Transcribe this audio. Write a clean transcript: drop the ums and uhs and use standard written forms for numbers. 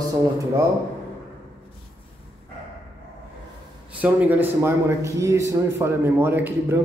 Natural. Se eu não me engano, esse mármore aqui, se não me falha a memória, é aquele branco.